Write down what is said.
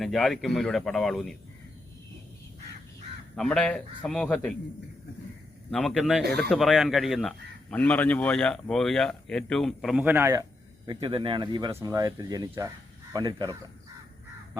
ജാതിക്കുമ്മിലൂടെ പടവാളൂന്നിയത്. നമ്മുടെ സമൂഹത്തിൽ നമുക്കിന്ന് എടുത്തു പറയാൻ കഴിയുന്ന മൺമറഞ്ഞു പോയ ഏറ്റവും പ്രമുഖനായ വ്യക്തി തന്നെയാണ് ധീവര സമുദായത്തിൽ ജനിച്ച പണ്ഡിറ്റ് കറുപ്പൻ.